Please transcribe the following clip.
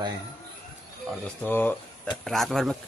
रहे हैं। और दोस्तों रात भर में।